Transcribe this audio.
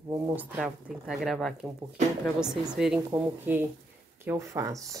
Vou mostrar, vou tentar gravar aqui um pouquinho pra vocês verem como que eu faço.